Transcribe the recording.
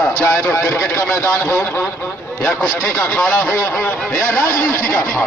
चाहे वो क्रिकेट का मैदान हो या कुश्ती का अखाड़ा हो या राजनीति का अखाड़ा।